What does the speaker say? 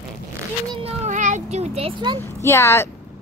Do you know how to do this one? Yeah.